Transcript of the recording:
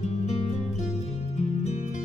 (no speech)